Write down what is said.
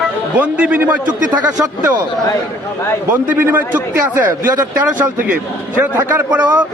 বন্দি বিনিময় চুক্তি থাকা সত্ত্বেও, বন্দি বিনিময় চুক্তি আছে 2013 সাল থেকে, সেটা থাকার পরেও।